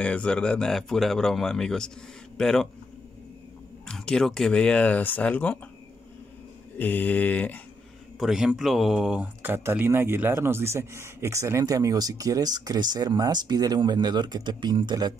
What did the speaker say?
Es verdad, nada, pura broma, amigos. Pero quiero que veas algo. Por ejemplo, Catalina Aguilar nos dice: excelente, amigo, si quieres crecer más, pídele a un vendedor que te pinte la